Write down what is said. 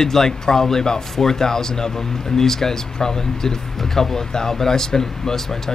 Did like probably about 4,000 of them, and these guys probably did a couple of thou, but I spent most of my time.